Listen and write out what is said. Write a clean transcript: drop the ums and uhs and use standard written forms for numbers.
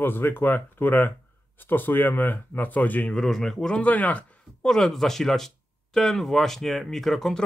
Zwykłe, które stosujemy na co dzień w różnych urządzeniach, może zasilać ten właśnie mikrokontroler.